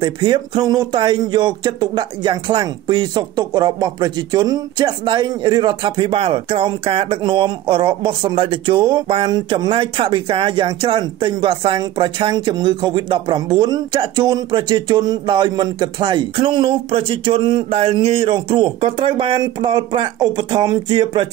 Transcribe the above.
តិភាព ក្នុងនោះតែងយកចិត្តទុកដាក់យ៉ាងខ្លាំងពីសុខទុក្ខរបស់ប្រជាជន។ ជាក់ស្ដែងរាជរដ្ឋាភិបាលក្រោមការដឹកនាំរបស់សម្ដេចតេជោបានចំណាយថវិកាយ៉ាងច្រើនទិញវ៉ាក់សាំងប្រឆាំងជំងឺ Covid-19 ចាក់ជូនប្រជាជនដោយមិនគិតថ្លៃ។ ក្នុងនោះប្រជាជនដែលងាយរងគ្រោះក៏ត្រូវបានផ្ដល់ប្រាក់ឧបត្ថម្ភជាប្រ